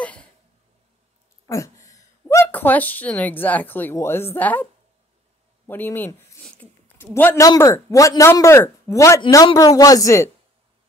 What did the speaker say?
What question exactly was that? What do you mean? What number? What number? What number was it?